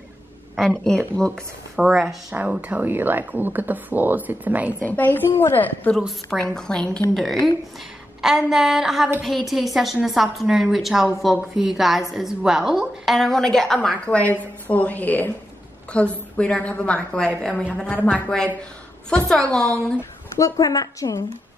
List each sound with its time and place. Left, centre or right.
0.6 s a woman's voice: centre
1.8 s a woman's voice: centre
2.3 s speech: centre
4.8 s a woman's voice: left
6.3 s a woman's voice: centre
20.3 s a woman's voice: left